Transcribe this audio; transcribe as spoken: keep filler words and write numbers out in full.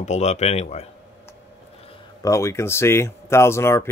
Crumpled up anyway. But we can see thousand R P.